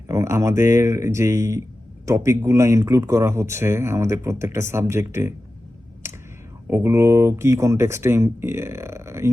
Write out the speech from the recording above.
এবং আমাদের যেই টপিকগুলো ইনক্লুড করা হচ্ছে আমাদের প্রত্যেকটা সাবজেক্টে, ওগুলো কি কনটেক্সটে।